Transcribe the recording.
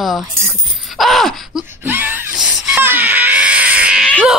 Oh. Ah!